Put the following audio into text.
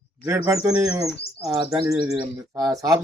Blade బండితో దాన్ని సాఫ్.